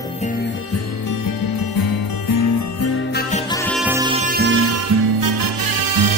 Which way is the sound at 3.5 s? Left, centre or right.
Centre.